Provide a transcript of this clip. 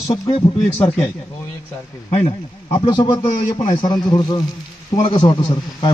सगळे फोटो एकसारखे आहेत. हो, एकसारखे. आहे ना? आपल्यासोबत हे पण आहे सरांचं थोडंसं. तुम्हाला कसं वाटतं सर, काय?